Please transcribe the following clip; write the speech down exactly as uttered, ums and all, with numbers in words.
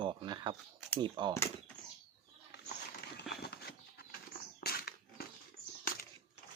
ออกนะครับ หนีบออก